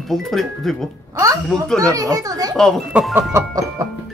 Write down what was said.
목도리 해도 되고. 어? 목도리 해도 돼? 어.